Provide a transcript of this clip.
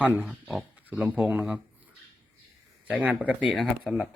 อนครับออกสู่ลำโพงนะครับ ใช้งานปกตินะครับสำหรับ